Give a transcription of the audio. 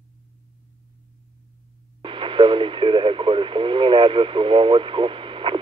72 to headquarters. Can you give me an address for the Longwood School?